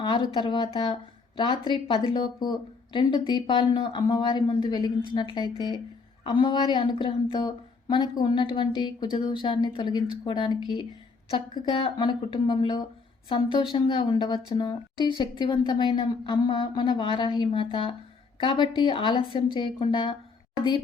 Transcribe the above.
6 తర్వాత రాత్రి 10 లోపు 2 దీపాలను అమ్మవారి ముందు వెలిగించినట్లయితే అమ్మవారి అనుగ్రహంతో మనకు ఉన్నటువంటి కుజదోషాన్ని తొలగించుకోవడానికి చక్కగా మన కుటుంబంలో సంతోషంగా ఉండవచ్చును. శక్తివంతమైన అమ్మ మన వారాహి మాత. కాబట్టి ఆలస్యం చేయకుండా.